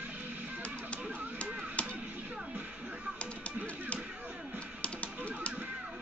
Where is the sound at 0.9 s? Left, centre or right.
Left.